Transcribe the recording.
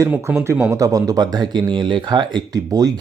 মুখ্যমন্ত্রী মমতা বন্দ্যোপাধ্যায়কে নিয়ে লেখা একটি বই।